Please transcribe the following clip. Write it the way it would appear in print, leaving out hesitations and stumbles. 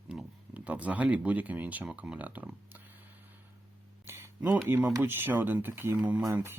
Ну, та взагалі будь-яким іншим акумулятором. Ну і, мабуть, ще один такий момент.